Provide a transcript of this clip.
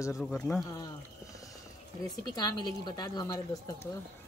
ज़रूर करना। हाँ, रेसिपी कहाँ मिलेगी बता दो हमारे दोस्तों को।